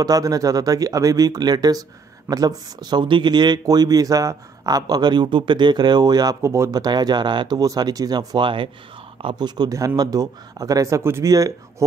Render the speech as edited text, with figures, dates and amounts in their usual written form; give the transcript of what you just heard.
बता देना चाहता था कि अभी भी लेटेस्ट मतलब सऊदी के लिए कोई भी ऐसा आप अगर यूट्यूब पे देख रहे हो या आपको बहुत बताया जा रहा है तो वो सारी चीज़ें अफवाह है, आप उसको ध्यान मत दो। अगर ऐसा कुछ भी हो।